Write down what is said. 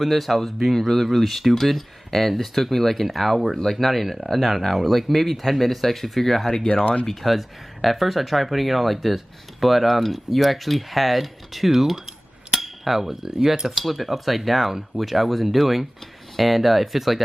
This, I was being really, really stupid, and this took me like an hour, like not an hour, like maybe 10 minutes to actually figure out how to get on, because at first I tried putting it on like this, but you actually had to, how was it? You had to flip it upside down, which I wasn't doing, and it fits like that.